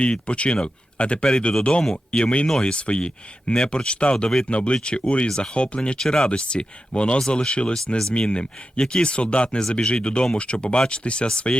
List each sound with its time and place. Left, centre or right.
0.0 s speech: left
6.0 s speech: centre